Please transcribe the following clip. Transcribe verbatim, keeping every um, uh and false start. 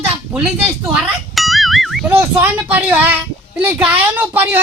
ભૂલી જઈશ તું. હરે પેલો સોન પડ્યો હે, પેલી ગાયોનું પડ્યું.